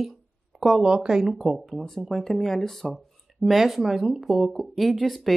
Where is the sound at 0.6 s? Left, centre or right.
Centre.